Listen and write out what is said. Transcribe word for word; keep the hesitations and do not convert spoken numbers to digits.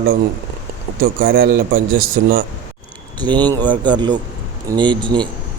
కార్యాలయంలో పనిచేస్తున్న క్లీనింగ్ వర్కర్లు నీటిని.